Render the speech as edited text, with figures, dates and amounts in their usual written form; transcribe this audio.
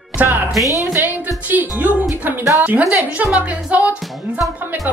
자, 데임 세인트 T250 기타입니다. 지금 현재 뮤지션 마켓에서 정상 판매가